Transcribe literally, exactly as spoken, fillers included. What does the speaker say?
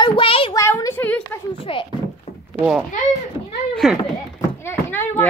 Oh wait, wait, I want to show you a special trick. What? You know, you know the white bullet. You know, you know the white.